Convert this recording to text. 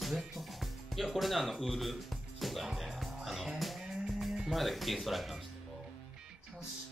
スウェットか。いや、これね、ウール素材で、前だけピンストライプなんですけど。確